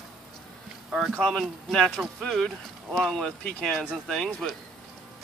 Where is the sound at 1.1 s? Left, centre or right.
Centre.